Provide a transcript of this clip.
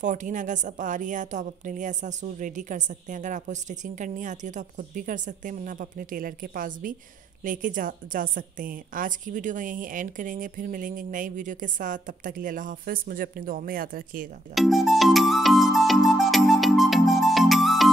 14 अगस्त अब आ रही है तो आप अपने लिए ऐसा सूट रेडी कर सकते हैं। अगर आपको स्टिचिंग करनी आती है तो आप खुद भी कर सकते हैं, वरना आप अपने टेलर के पास भी लेके जा सकते हैं। आज की वीडियो का यहीं एंड करेंगे, फिर मिलेंगे एक नई वीडियो के साथ। तब तक के लिए अल्लाह हाफ़िज़। मुझे अपनी दुआ में याद रखिएगा।